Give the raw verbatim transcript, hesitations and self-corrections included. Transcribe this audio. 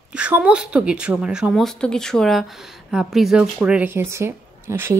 সমস্ত কিছু, মানে সমস্ত কিছু ওরা প্রিজার্ভ করে রেখেছে সেই।